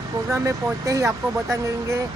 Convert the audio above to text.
Programme में पहुंचते ही आपको बताएंगे।